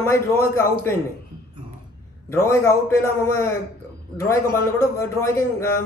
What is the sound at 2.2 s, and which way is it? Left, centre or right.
A man's voice, centre.